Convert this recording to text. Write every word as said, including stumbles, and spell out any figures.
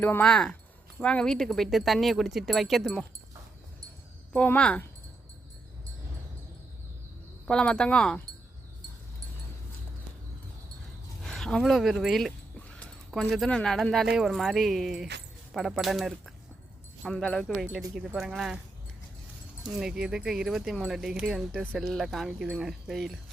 போயிடுவோமா? வாங்க, வீட்டுக்கு போயிட்டு தண்ணியை குடிச்சிட்டு வைக்கத்துமோ போவோமா? போகலாமா தங்கம்? அவ்வளோ ஒரு வெயில். கொஞ்ச தூரம் நடந்தாலே ஒரு மாதிரி படபடன்னு இருக்குது. அந்த அளவுக்கு வெயில் அடிக்குது பாருங்களேன். இன்றைக்கி இதுக்கு இருபத்தி மூணு டிகிரி வந்துட்டு செல்லில் காமிக்குதுங்க வெயில்.